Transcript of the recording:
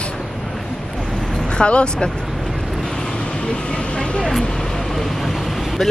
خلاص كت.